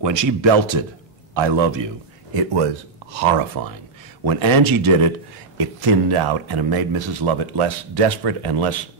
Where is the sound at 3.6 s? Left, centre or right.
Right.